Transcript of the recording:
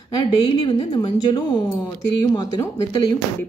Daily வந்து இந்த மஞ்சளும் திரியும் மாற்றணும், வெத்தலையும் கண்டிப்பாக.